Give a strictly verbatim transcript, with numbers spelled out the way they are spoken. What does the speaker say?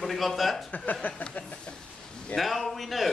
Everybody got that? Yeah. Now we know.